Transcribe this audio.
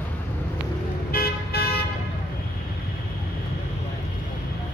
(no speech)